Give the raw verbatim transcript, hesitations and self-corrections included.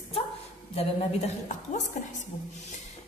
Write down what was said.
ستة. دابا ما بداخل الاقواس كنحسبوه.